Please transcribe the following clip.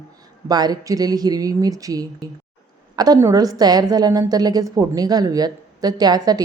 बारीक चिरलेली हिरवी मिरची. आता नूडल्स तयार झाल्यानंतर लगेच फोडणी घालूयात. तर त्यासाठी.